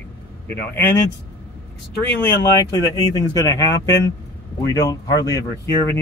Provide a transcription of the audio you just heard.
You know, and it's extremely unlikely that anything is going to happen. We don't hardly ever hear of any.